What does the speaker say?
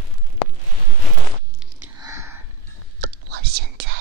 我现在。